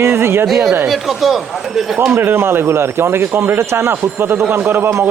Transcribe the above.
ইয়া দিয়ে দেয়। কত? কম রেটের মাল এগুলো আর কি। অনেকে কম রেটে চায় না, ফুটপাতে দোকান করে বা।